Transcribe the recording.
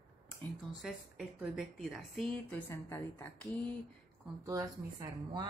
Entonces estoy vestida así, estoy sentadita aquí con todas mis almohadas.